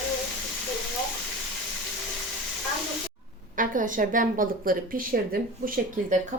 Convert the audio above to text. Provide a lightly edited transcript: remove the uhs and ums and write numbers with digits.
Hiç sorun yok. Arkadaşlar ben balıkları pişirdim. Bu şekilde.